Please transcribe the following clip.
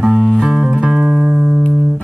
(no speech)